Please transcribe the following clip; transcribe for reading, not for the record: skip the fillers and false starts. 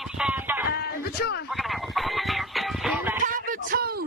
Panda. Paw Patrol. Paw Patrol.